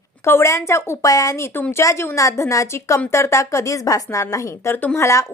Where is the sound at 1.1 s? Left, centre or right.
Left.